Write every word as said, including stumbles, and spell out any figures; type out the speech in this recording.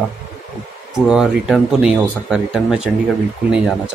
पूरा रिटर्न तो नहीं हो सकता, रिटर्न में चंडीगढ़ बिल्कुल नहीं जाना चाहता।